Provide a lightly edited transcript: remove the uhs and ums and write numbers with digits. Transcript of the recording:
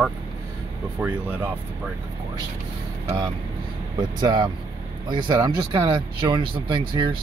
Before you let off the brake, of course. But like I said, I'm just kind of showing you some things here.